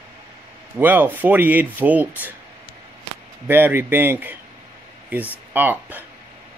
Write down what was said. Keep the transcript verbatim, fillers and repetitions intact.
Well, forty-eight volt battery bank is up.